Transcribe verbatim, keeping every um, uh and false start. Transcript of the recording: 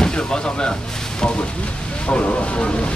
这两包啥物啊？包过，好了好了。